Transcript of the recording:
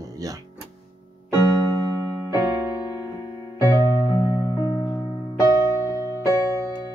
Yeah.